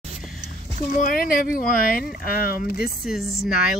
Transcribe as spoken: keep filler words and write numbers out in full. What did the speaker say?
Good morning, everyone. Um, this is Nyla.